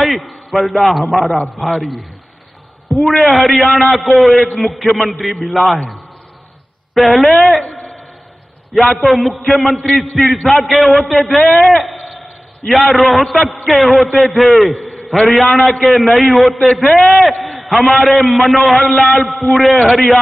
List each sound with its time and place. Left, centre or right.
0.0 s a man's voice: centre
6.9 s a man's voice: centre
7.6 s a sound: left
9.0 s a man's voice: centre